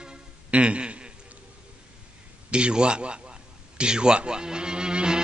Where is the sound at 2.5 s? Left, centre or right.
Right.